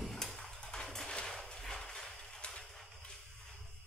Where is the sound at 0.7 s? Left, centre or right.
Centre.